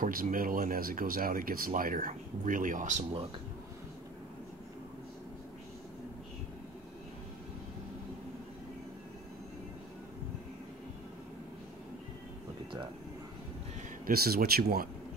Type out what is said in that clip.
Towards the middle, and as it goes out, it gets lighter. Really awesome look. Look at that. This is what you want.